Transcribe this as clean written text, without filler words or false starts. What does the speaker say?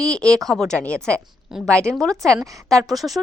এ খবর জানিয়েছে। বাইডেন বলেছেন, তার প্রশাসন।